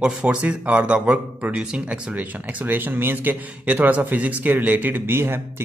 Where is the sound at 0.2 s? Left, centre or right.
Right.